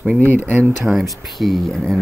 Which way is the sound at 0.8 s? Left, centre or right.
Centre.